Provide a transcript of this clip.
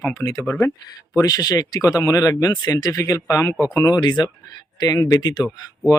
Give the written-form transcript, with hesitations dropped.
Pump নিতে পারবেন। পরিশেষে একটি কথা মনে রাখবেন, সেন্ট্রিফিক্যাল পাম্প কখনো রিজার্ভ ট্যাঙ্ক ব্যতীত।